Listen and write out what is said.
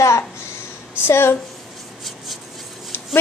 That. So.